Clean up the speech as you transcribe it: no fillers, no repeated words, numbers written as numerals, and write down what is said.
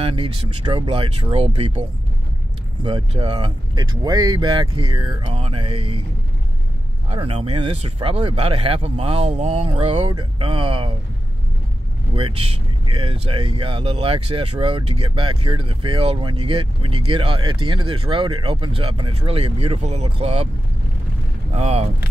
Needs some strobe lights for old people. But it's way back here on a, I don't know, man, this is probably about a half a mile long road, which is a little access road to get back here to the field. When you get at the end of this road, it opens up, and it's really a beautiful little club.